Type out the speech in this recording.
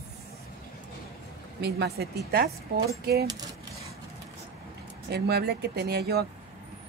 Mis macetitas, porque el mueble que tenía yo.